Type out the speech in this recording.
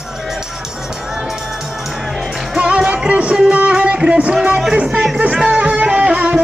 Hare Krishna, Hare Krishna, Krishna Krishna, Hare Hare.